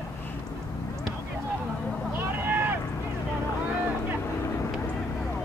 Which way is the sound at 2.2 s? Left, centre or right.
Right.